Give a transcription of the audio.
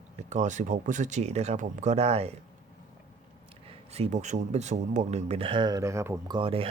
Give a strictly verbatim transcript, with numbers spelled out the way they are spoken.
แล้วก็ สิบหก พฤศจิกนะครับผมก็ได้ สี่บวกศูนย์เป็น ศูนย์บวกหนึ่งเป็น ห้า นะครับผมก็ได้